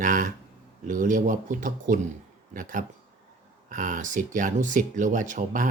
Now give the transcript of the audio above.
นะหรือเรียกว่าพุทธคุณนะครับ ศิษยานุศิษย์หรือว่าชาวบ้าน